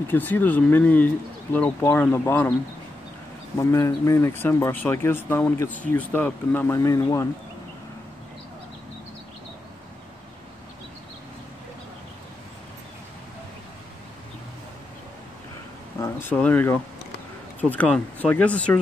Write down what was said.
You can see there's a mini little bar on the bottom, my main XM bar, so I guess that one gets used up and not my main one. So there you go. So it's gone. So I guess it serves